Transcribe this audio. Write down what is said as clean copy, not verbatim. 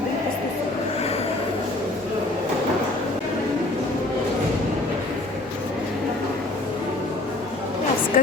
По 140.